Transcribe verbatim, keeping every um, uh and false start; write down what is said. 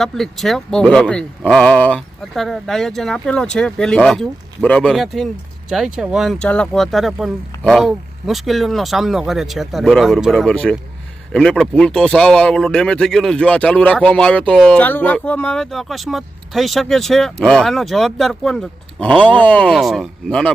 તકલીફ છે બહુ મોટી. બરાબર હા હા અત્યારે ડાયજન આપેલો છે પેલી હા, બાજુ. બરાબર. અહીંયાથી જાય છે વાહન ચાલકો અત્યારે પણ હા. બહુ મુશ્કેલીનો સામનો કરે છે અત્યારે વાહન બરાબર બરાબર ચાલકો. છે. એમને પણ પુલ તો સાવ આ ઓલો ડેમેજ થઈ ગયો ને, જો આ ચાલુ રાખવામાં આવે તો ચાલુ રાખવામાં આવે તો અકસ્માત થઈ શકે છે. હા. આનો જવાબદાર કોણ? હા, ના ના.